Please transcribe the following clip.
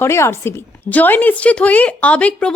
করে আরসিবি। জয় নিশ্চিত হয়ে আবেগপ্রবণ।